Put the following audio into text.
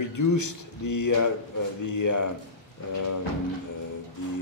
Reduced the